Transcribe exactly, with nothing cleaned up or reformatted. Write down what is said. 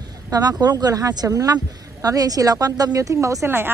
Và mang khối động cơ là hai chấm năm. Đó thì anh chị là quan tâm yêu thích mẫu xe này.